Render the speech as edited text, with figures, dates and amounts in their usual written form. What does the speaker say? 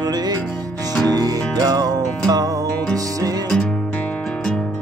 Shake off all the sin.